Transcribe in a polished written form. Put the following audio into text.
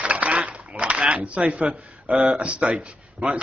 Like that, or like that. And say for a steak, right?